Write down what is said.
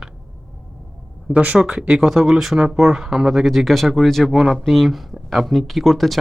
দর্শক, এই কথাগুলো শোনার পর আমরা তাকে জিজ্ঞাসা করি যে বোন, আপনি কি করতে চান?